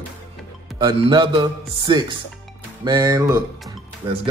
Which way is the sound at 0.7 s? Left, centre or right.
Centre.